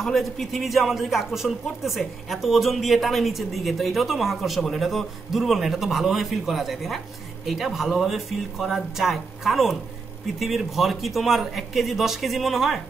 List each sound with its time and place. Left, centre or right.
0.0 s speech: centre